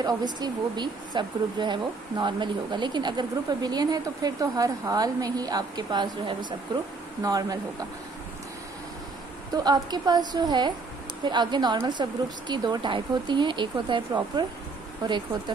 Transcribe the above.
Obviously वो भी सब ग्रुप जो है वो नॉर्मल ही होगा। लेकिन अगर ग्रुप अबेलियन है तो फिर तो हर हाल में ही आपके पास जो है वो सब ग्रुप नॉर्मल होगा। तो आपके पास जो है फिर आगे नॉर्मल सब ग्रुप्स की दो टाइप होती हैं, एक होता है प्रॉपर और एक होता है।